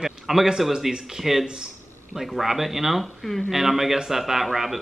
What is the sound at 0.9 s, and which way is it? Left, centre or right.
A man's voice, centre.